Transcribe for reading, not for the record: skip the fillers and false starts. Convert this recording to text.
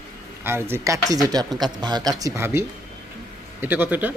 আর যে কাচ্চি, যেটা আপনার কাচ্চি ভাবি, এটা কত এটা?